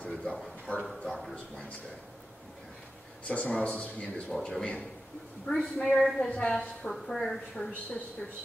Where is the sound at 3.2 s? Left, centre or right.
Left.